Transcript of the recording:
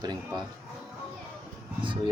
Spring pa. So.